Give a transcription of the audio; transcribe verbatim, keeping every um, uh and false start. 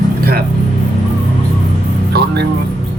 ครับ ศูนย์หนึ่ง